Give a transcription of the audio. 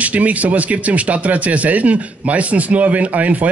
Stimmig, sowas gibt es im Stadtrat sehr selten. Meistens nur, wenn ein